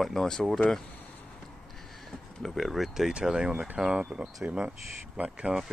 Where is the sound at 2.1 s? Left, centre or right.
Centre.